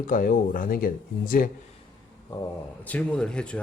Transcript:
까요? 라는 게 이제 질문을 해줘야.